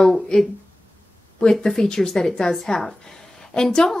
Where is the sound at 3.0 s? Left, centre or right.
Centre.